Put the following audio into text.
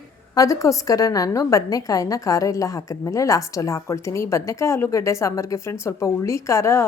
ಅದಕ್ಕೋಸ್ಕರ ನಾನು ಬದನೆಕಾಯಿನ ಖಾರ ಎಲ್ಲ ಹಾಕಿದ್ಮೇಲೆ ಲಾಸ್ಟಲ್ಲಿ ಹಾಕ್ಕೊಳ್ತೀನಿ. ಈ ಬದನೆಕಾಯಿ ಆಲೂಗಡ್ಡೆ ಸಾಂಬಾರಿಗೆ ಫ್ರೆಂಡ್ಸ್ ಸ್ವಲ್ಪ ಹುಳಿ ಖಾರ.